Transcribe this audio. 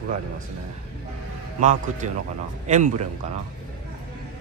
がありますね。マークっていうのかな、エンブレムかな。